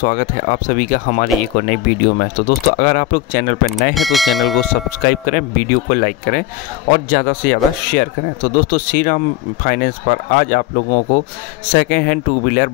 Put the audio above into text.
स्वागत है आप सभी का हमारी एक और नई वीडियो में। तो दोस्तों अगर आप लोग चैनल पर नए हैं तो चैनल को सब्सक्राइब करें, वीडियो को लाइक करें और ज़्यादा से ज़्यादा शेयर करें। तो दोस्तों श्री राम फाइनेंस पर आज आप लोगों को second hand two wheeler.